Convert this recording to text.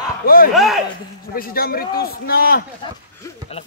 Woi, sampai si Jamri Tusna.